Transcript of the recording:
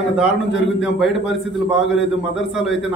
దారుణం జరుగుద్దాం, బయట పరిస్థితులు బాగోలేదు, మదర్సాలో అయితే.